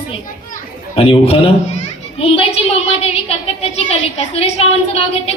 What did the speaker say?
आणि उखाणा? मुंबईची मम्मादेवी, कलकत्त्याची कलिका, सुरेश रावांचं नाव घेते.